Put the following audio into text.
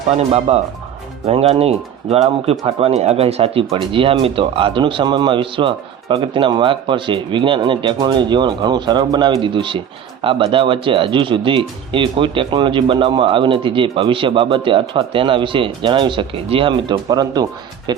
જાપાની બાબા વેંગાની જ્વાળામુખી ફાટવાની આગાહી સાચી પડી. જી હા મિત્રો, આધુનિક સમયમાં વિશ્વ પ્રગતિના માર્ગ પર છે. વિજ્ઞાન અને ટેકનોલોજી જીવન ઘણું સરળ બનાવી દીધું છે. આ બધા વચ્ચે હજુ સુધી એવી કોઈ ટેકનોલોજી બનાવવામાં આવી નથી જે ભવિષ્ય બાબતે અથવા તેના વિશે જણાવી શકે. જી હા મિત્રો, પરંતુ.